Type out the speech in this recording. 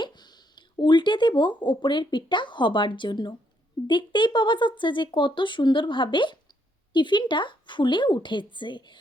উল্টে দেব ওপরের পিঠটা হবার জন্য। দেখতেই পাওয়া যাচ্ছে যে কত সুন্দরভাবে টিফিনটা ফুলে উঠেছে।